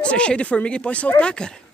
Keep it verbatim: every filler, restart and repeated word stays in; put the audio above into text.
Isso é cheio de formiga e pode saltar, cara.